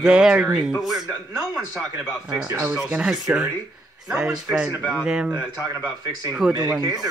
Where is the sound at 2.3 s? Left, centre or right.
Right.